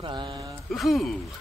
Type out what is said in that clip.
우후.